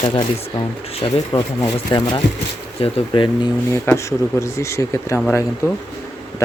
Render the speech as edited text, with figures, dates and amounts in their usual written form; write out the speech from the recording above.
টাকা ডিসকাউন্ট হিসাবে প্রথম অবস্থায় আমরা যেহেতু ব্র্যান্ড নিউ নিয়ে কাজ শুরু করেছি, সেক্ষেত্রে আমরা কিন্তু।